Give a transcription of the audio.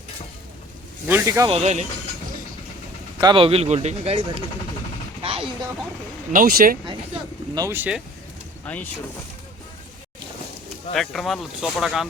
गोल्टी का भाव झाले? काय भाव गेली गोल्टी? गाडी भरली तुमची. काय? 900, 980 रुपये. ट्रॅक्टर मारला चोपडा कांदा.